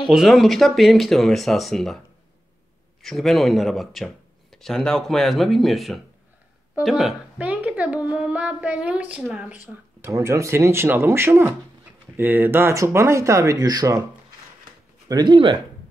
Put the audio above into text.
O zaman bu kitap benim kitabım esasında. Çünkü ben oyunlara bakacağım. Sen daha okuma yazma bilmiyorsun. Baba, değil mi? Benim kitabım ama benim için almışlar. Tamam canım, senin için alınmış ama daha çok bana hitap ediyor şu an. Öyle değil mi?